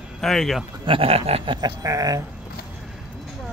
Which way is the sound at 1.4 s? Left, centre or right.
Right.